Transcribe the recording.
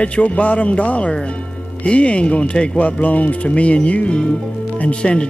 Bet your bottom dollar he ain't gonna take what belongs to me and you and send it.